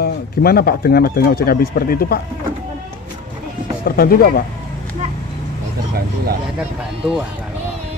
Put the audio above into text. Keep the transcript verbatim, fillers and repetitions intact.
Gimana Pak dengan adanya ojek kambing seperti itu, Pak? Terbantu nggak, Pak? Ya, terbantu lah. Ya terbantu lah kalau.